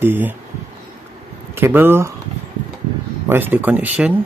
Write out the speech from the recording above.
The cable. Where's the connection?